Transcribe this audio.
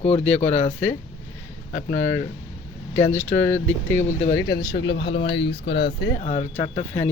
Core দিয়ে করা আছে। আপনার ট্রানজিস্টরের দিক থেকে বলতে পারি, ট্রানজিস্টরগুলো ভালো মানের ইউজ করা আছে। আর 4টা ফ্যান।